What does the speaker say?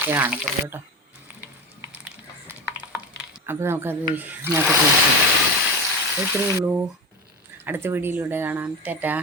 കാണത്തുള്ളൂ കേട്ടോ. അപ്പോൾ നമുക്കത് ഇതിനകത്ത് ഒഴിച്ച് ഇത്രയേ ഉള്ളൂ. അടുത്ത വീഡിയോയിലൂടെ കാണാം. ടാറ്റാ.